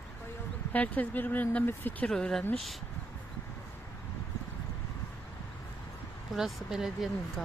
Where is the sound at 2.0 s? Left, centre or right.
Centre.